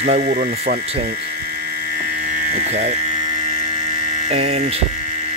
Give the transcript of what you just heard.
No water in the front tank. Okay, and